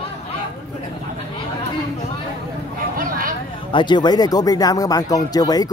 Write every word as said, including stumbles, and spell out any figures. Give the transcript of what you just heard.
Ở Triệu Vĩ này của Việt Nam các bạn, còn Triệu Vĩ.